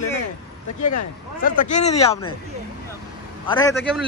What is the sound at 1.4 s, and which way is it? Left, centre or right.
Speech, left.